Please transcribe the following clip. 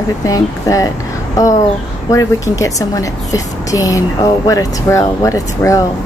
Who think that, oh, what if we can get someone at 15? Oh, what a thrill, what a thrill.